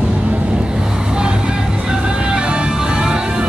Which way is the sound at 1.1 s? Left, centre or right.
Centre.